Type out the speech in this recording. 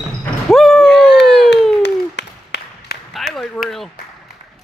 Woo! Highlight reel.